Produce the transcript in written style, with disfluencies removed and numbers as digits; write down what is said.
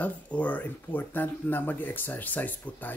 Or important na mag-exercise po tayo.